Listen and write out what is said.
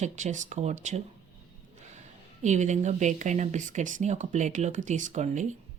Check చేసుకోవచ్చు. ఈ విధంగా బేక్ అయిన బిస్కెట్స్ని ఒక ప్లేట్లోకి తీసుకోండి.